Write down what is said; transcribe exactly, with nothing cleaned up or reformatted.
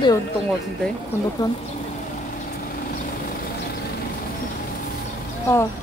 였던 것 같은데 건너편. 아.